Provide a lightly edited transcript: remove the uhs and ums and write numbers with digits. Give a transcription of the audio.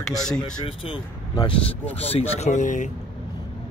Seats. Nice seats clean.